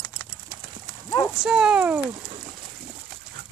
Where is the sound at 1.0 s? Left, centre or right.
Centre.